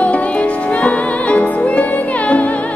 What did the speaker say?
Each chance we get.